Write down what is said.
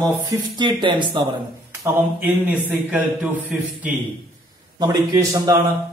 Of 50 terms എന്നാ പറയുന്നത്. അപ്പം n is equal to 50. നമ്മുടെ ഇക്വേഷൻ എന്താണ്?